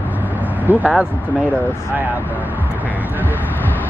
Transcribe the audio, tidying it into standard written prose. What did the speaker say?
Who has the tomatoes? I have them. Okay.